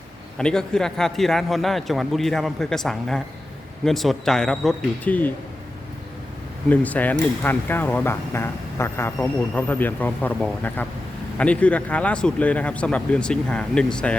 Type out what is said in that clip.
อันนี้ก็คือราคาที่ร้านฮอนด้าจังหวัดบุรีรัมย์อำเภอกระสังนะฮะ เงินสดจ่ายรับรถอยู่ที่ 101,900 บาทนะฮะราคาพร้อมโอนพร้อมทะเบียนพร้อมพรบนะครับ อันนี้คือราคาล่าสุดเลยนะครับสำหรับเดือนสิงหา